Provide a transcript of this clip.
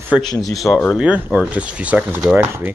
Frictions you saw earlier, or just a few seconds ago actually.